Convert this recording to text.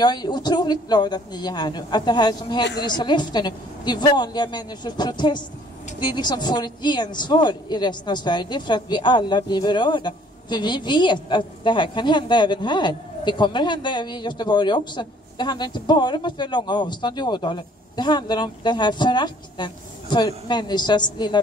Jag är otroligt glad att ni är här nu. Att det här som händer i Sollefteå nu, det är vanliga människors protest. Det liksom får ett gensvar i resten av Sverige. Det är för att vi alla blir berörda. För vi vet att det här kan hända även här. Det kommer att hända även i Göteborg också. Det handlar inte bara om att vi har långa avstånd i Ådalen. Det handlar om den här förakten för människans lilla.